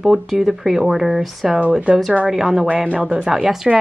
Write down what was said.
People do the pre-order, so those are already on the way. I mailed those out yesterday.